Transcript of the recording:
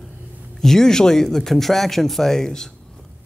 Usually the contraction phase